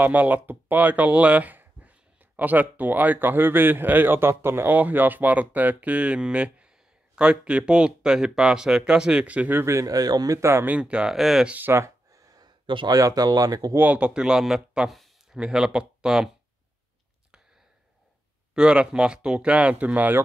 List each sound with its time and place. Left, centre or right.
0.0 s speech: right
4.7 s speech: right
9.6 s speech: right
9.8 s speech: right
10.8 s speech: centre
11.1 s speech: centre
11.4 s speech: right
12.1 s a sound: right
12.9 s speech: right
13.7 s speech: right
14.9 s a sound: centre
15.3 s speech: centre
18.5 s speech: centre